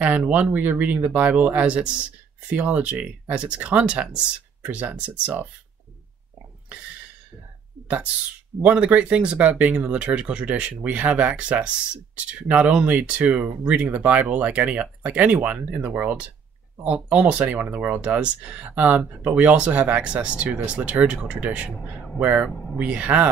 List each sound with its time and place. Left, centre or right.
0.3 s speech: right
6.7 s a sound: right
8.6 s speech: right